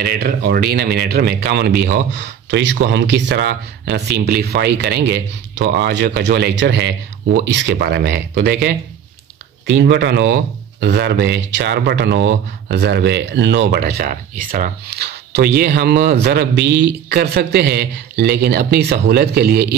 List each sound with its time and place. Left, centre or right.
0.0 s a man's voice: right